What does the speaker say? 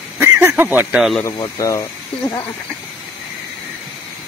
Padha, Lur, padha.